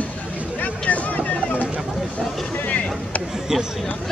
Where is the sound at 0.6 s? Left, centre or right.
Left.